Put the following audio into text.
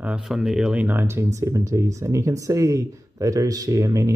from the early 1970s, and you can see they do share many